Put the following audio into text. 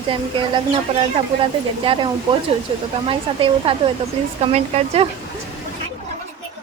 જેમ કે લગ્ન પર અડધા પૂરા થઈ જાય ત્યારે હું પહોંચું છું. તો તમારી સાથે એવું થતું હોય તો પ્લીઝ કમેન્ટ કરજો.